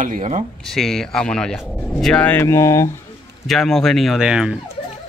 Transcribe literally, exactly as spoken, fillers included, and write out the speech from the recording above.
Al lío, ¿no? Sí, vámonos ya. Ya hemos, ya hemos venido de,